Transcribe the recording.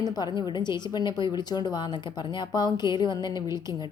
എന്ന് പറഞ്ഞു വിടും, ചേച്ചി പെണ്ണെ പോയി വിളിച്ചുകൊണ്ട് വാ എന്നൊക്കെ പറഞ്ഞ്. അപ്പോൾ അവൻ കയറി വന്ന് എന്നെ വിളിക്കും കേട്ടോ.